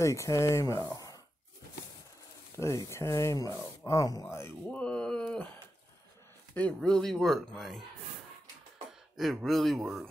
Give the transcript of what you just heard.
They came out. They came out. I'm like, what? It really worked, man. It really worked.